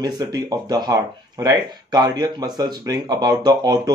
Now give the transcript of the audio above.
Of the heart, right? Cardiac muscles bring about the